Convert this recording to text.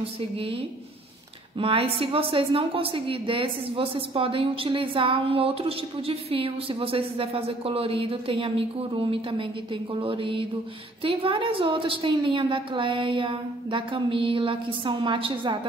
Conseguir. Mas se vocês não conseguirem desses, vocês podem utilizar um outro tipo de fio. Se vocês quiserem fazer colorido, tem amigurumi também que tem colorido. Tem várias outras, tem linha da Cleia, da Camila, que são matizadas.